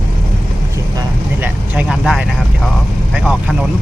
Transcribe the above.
โอเคก็นี่แหละใช้งานได้นะครับ เดี๋ยวไปออกถนน